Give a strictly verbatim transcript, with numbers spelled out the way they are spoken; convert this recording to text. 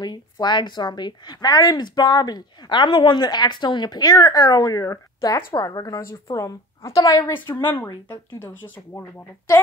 Flag zombie. My name is Bobby. I'm the one that accidentally appeared earlier. That's where I recognize you from. I thought I erased your memory. That dude, that was just a water bottle.